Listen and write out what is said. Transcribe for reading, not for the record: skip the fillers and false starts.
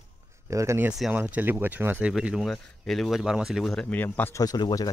এবারকার নিয়ে এসেছি আমার হচ্ছে লেবু গাছ ফেমাস। এই লেবু গাছ 12 মাসে লেবু ধরে, মিনিমাম 500-600 লেবু আছে গাছ।